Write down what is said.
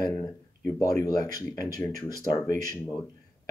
Then your body will actually enter into a starvation mode.